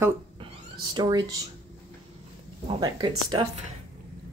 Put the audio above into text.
Coat storage, all that good stuff.